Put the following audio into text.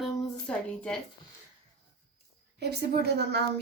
Aldığımızı söyleyeceğiz. Hepsi buradan almış.